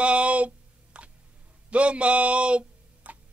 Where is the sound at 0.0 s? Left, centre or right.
Right.